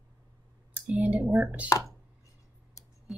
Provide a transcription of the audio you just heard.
And it worked.